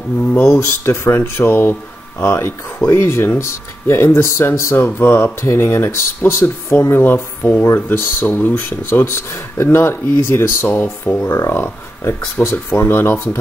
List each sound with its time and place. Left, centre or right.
0.3 s speech: left
4.7 s speech: left
5.4 s speech: left
9.0 s speech: left
10.7 s speech: left